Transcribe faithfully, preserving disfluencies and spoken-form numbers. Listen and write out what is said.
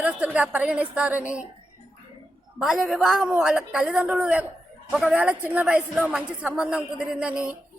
నేరస్తులుగా పరిగణిస్తారని, బాల్య వివాహము వాళ్ళ తల్లిదండ్రులు ఒకవేళ చిన్న వయసులో మంచి సంబంధం కుదిరిందని.